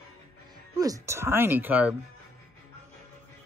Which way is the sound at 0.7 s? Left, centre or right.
Centre.